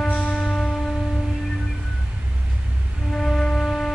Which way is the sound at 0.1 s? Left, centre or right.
Left.